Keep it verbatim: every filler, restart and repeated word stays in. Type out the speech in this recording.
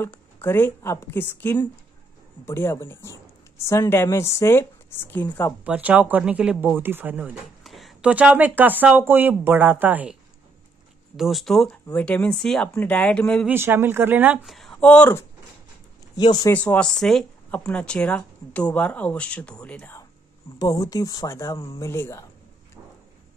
करें, आपकी स्किन बढ़िया बनेगी। सन डैमेज से स्किन का बचाव करने के लिए बहुत ही फायदेमंद है। त्वचा में कसाव को ये बढ़ाता है। दोस्तों, विटामिन सी अपने डाइट में भी शामिल कर लेना और ये फेस वॉश से अपना चेहरा दो बार अवश्य धो लेना, बहुत ही फायदा मिलेगा।